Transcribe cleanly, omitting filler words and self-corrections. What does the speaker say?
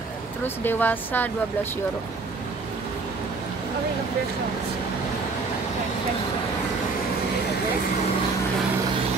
Terus dewasa 12 euro.